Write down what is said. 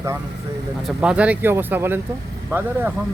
ধান উঠছে। আচ্ছা, বাজারে কি অবস্থা বলেন তো? বাজারে এখন।